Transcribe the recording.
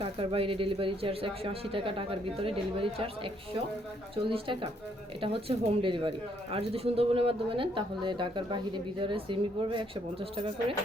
ঢাকার বাইরে delivery charge 180 টাকা, ঢাকার ভিতরে ডেলিভারি চার্জ 140 টাকা। এটা হচ্ছে হোম ডেলিভারি। আর যদি সুন্দরবনের মাধ্যমে নেন তাহলে ঢাকার বাহিরে ভিতরে সেমি পড়বে 150 টাকা করে।